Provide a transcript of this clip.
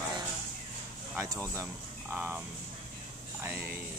I told them I